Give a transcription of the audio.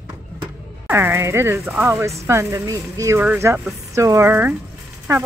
All right, it is always fun to meet viewers at the store. Have